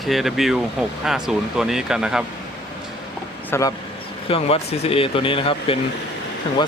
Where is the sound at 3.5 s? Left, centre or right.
Centre.